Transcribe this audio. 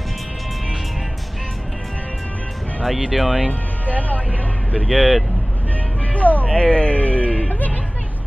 How you doing? Good, how are you? Pretty good. Whoa. Hey.